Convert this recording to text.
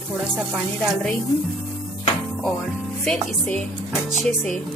थोड़ा सा पानी डाल रही हूँ और फिर इसे अच्छे से।